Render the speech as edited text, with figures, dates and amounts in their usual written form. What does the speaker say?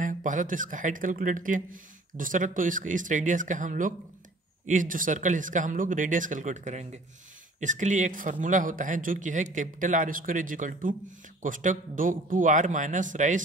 पहला तो इसका हाइट कैलकुलेट किए, दूसरा तो इस रेडियस का हम लोग, इस जो सर्कल है इसका हम लोग रेडियस कैलकुलेट करेंगे। इसके लिए एक फार्मूला होता है जो कि है capital R square is equal to कोष्टक 2 2r minus.